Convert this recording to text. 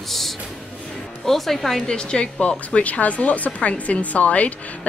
Also found this joke box which has lots of pranks inside.